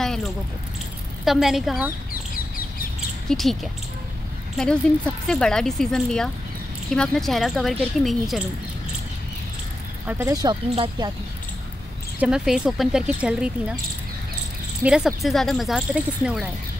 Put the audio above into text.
है लोगों को। तब मैंने कहा कि ठीक है। मैंने उस दिन सबसे बड़ा डिसीज़न लिया कि मैं अपना चेहरा कवर करके नहीं चलूँगी। और पता है शॉकिंग बात क्या थी, जब मैं फेस ओपन करके चल रही थी ना, मेरा सबसे ज़्यादा मजाक पता है किसने उड़ाया?